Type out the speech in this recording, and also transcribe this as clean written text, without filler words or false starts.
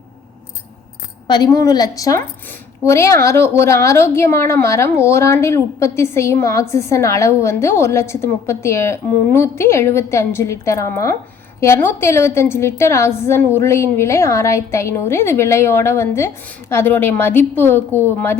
13 லட்சம். ஒரு ஆரோக்கியமான மரம் ஓராண்டில் உற்பத்தி செய்யும் ஆக்சிஜன் அளவு வந்து 1,00,375 லிட்டராமா. 275 லிட்டர் ஆக்சிஜன் உருளையின் விலை 6500. இது விலையோட வந்து அதனுடைய மதிப்பு.